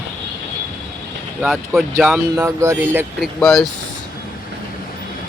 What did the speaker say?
Rajkot Jamnagar electric bus.